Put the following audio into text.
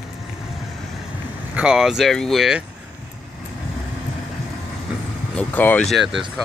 Cars everywhere. No cars yet. There's cars.